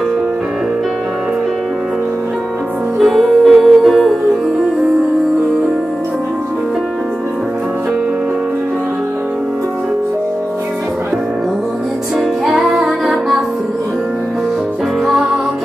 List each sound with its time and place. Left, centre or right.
3.0 s music: centre
12.4 s music: centre